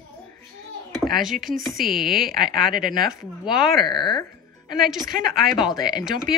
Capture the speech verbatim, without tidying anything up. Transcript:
As you can see, I added enough water and I just kind of eyeballed it. And don't be